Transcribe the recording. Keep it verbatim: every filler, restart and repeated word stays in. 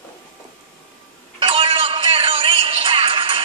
Con los terroristas.